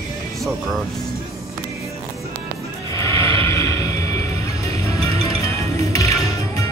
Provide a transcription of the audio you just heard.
So gross.